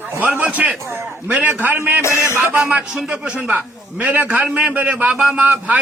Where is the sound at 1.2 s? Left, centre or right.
Right.